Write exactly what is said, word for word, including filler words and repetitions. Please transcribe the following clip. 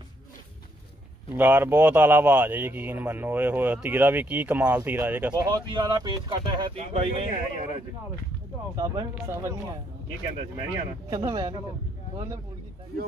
यार बहुत आला आवाज है, यकीन मन्नो। ओए होए, तीरा भी की कमाल तीरा जे कसम। बहुत ही आला पेच काटा है अतीक भाई ने। साबर साबर नहीं आया। ਕੀ ਕਹਿੰਦਾ ਸੀ? ਮੈਂ ਨਹੀਂ ਆਣਾ। कहता मैं नहीं, उन्होंने फोन किया।